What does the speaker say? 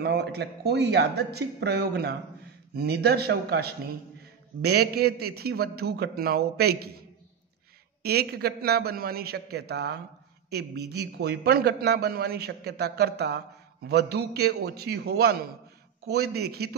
એટલે કોઈ યાદચ્છિક પ્રયોગના નિદર્શ અવકાશની બે કે તેથી વધુ ઘટનાઓ પૈકી એક ઘટના બનવાની શક્યતા એ બીજી કોઈ પણ ઘટના બનવાની શક્યતા કરતાં વધુ કે ઓછી હોવાનું કોઈ દેખીતું.